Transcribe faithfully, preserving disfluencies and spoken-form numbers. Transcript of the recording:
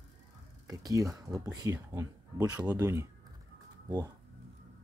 Какие лопухи, он больше ладони. Во.